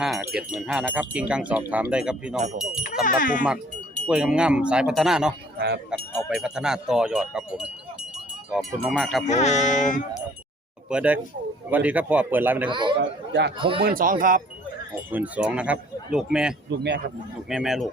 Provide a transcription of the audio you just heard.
75,000นะครับกิ่งกังสอบถามได้ครับพี่น้อง สำหรับผู้มักกล้วยงามๆสายพัฒนาเนาะ ครับ ครับเอาไปพัฒนาต่อยอดครับผม ขอบคุณมากๆครับผม เปิดได้สวัสดีครับพ่อเปิดไลฟ์ได้ครับพ่อ จาก62,000ครับ 62,000นะครับ ลูกแม่ ลูกแม่ครับ ลูกแม่แม่ลูก